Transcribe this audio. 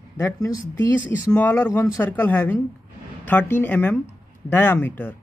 That means this smaller one circle having 13 mm diameter.